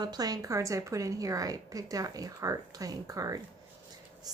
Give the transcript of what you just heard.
The playing cards I put in here, I picked out a heart playing card.